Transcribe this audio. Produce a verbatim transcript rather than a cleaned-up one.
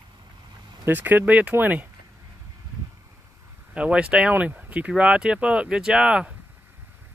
This could be a twenty. That way, stay on him. Keep your rod tip up. Good job.